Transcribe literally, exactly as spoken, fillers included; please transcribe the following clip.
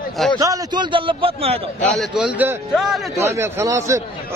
ثالث ولده اللي ببطنه هذا. ثالث ولده. ثالث ولده. كام يا الخناصر؟